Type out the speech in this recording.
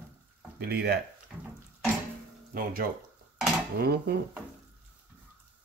Believe that. No joke.